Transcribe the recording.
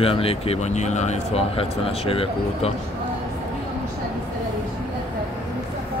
Emléké van nyilvánítva a 70-es évek óta. Villamossági szerelés, illetve.